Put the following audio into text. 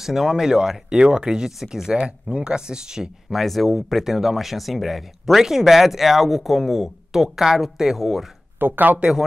Se não a melhor. Eu, acredite se quiser, nunca assisti, mas eu pretendo dar uma chance em breve. Breaking Bad é algo como tocar o terror. Tocar o terror.